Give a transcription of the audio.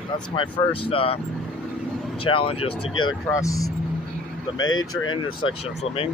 That's my first challenge, is to get across the major intersection,